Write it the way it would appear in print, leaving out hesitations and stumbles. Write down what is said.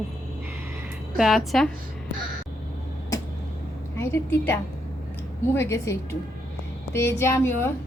তা আচ্ছা, আইরে তিতা মুখে গেছে একটু। তো এই যে আমিও।